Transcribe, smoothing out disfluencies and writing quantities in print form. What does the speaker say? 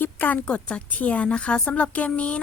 ลิปการกดจาก tier นะคะสำหรับเกมนี้